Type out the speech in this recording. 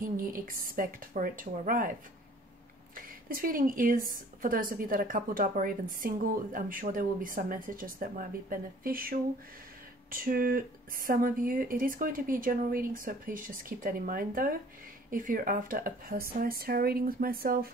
Can you expect for it to arrive? This reading is for those of you that are coupled up or even single. I'm sure there will be some messages that might be beneficial to some of you. It is going to be a general reading, so please just keep that in mind though. If you're after a personalized tarot reading with myself,